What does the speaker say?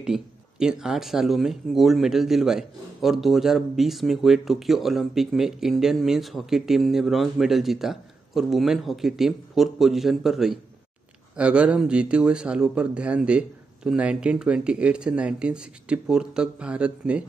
इन 8 सालों में gold medal दिलवाए और 2020 में हुए टोक्यो ओलंपिक में Indian men's hockey team ने ब्रॉन्ज मेडल जीता और women hockey team 4th position पर रही। अगर हम जीते हुए सालों पर ध्यान दें तो 1928 से 1964 तक भारत ने।